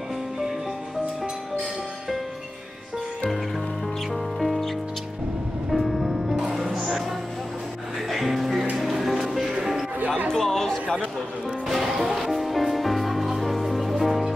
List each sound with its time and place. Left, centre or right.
4.1 s music: centre
9.9 s music: right
10.3 s chatter: centre
11.6 s music: centre